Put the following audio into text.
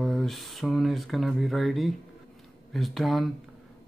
Soon it's gonna be ready. It's done.